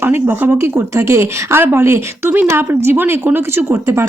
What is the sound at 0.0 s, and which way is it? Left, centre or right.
Speech, right.